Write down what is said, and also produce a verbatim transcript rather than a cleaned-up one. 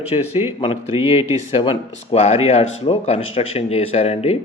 వచ్చేసి మనకు three eighty seven square యార్డ్స్లో construction చేశారండి.